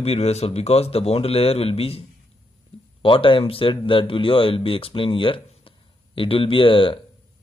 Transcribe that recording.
Be reversible because the boundary layer will be what I am said that video I will be explaining here. It will be a